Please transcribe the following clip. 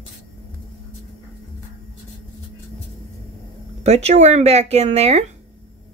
Put your worm back in there.